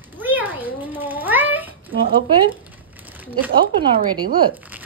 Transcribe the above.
We are more. You want to open? It's open already. Look.